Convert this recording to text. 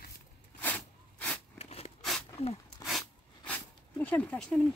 نه. می‌شم تشنه من.